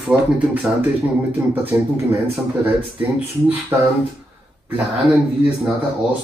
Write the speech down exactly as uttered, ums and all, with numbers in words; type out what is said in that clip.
Sofort mit dem Zahntechniker, mit dem Patienten gemeinsam bereits den Zustand planen, wie es nachher